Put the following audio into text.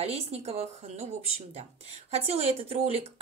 Колесниковых. Ну, в общем, да. Хотела я этот ролик